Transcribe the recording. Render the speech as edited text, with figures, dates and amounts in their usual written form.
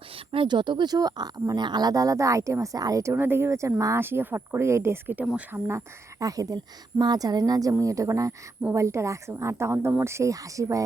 মানে যত কিছু মানে আলাদা আলাদা আইটেম আছে। আর এটা দেখির পাচ্ছেন, মা আসিয়া ফট করে এই ডেস্কিটা মোর সামনা রাখে দিল। মা জানে না যে মুই এটা কোনা মোবাইলটা রাখছি। আর তখন তো মোর সেই হাসি পায়।